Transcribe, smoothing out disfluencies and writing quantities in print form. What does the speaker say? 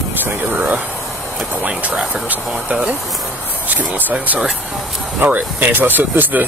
I'm just gonna give her like the lane traffic or something like that. Just give me 1 second, sorry. Alright, Angela, so this is the